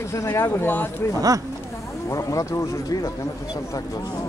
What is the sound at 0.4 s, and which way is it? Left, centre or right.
Speech, left.